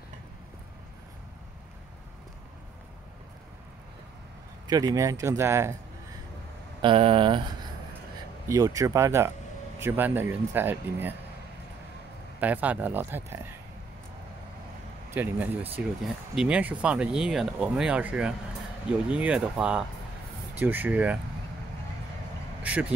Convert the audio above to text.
这里面正在，有值班的人在里面，白发的老太太。这里面就是洗手间，里面是放着音乐的。我们要是有音乐的话，就是视频。